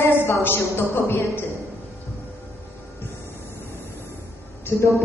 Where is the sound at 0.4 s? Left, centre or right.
Left.